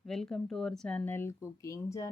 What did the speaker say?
Welcome to our channel cooking.